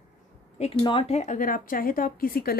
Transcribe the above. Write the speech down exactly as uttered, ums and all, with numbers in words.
एक नॉट है, अगर आप चाहे तो आप किसी कलर।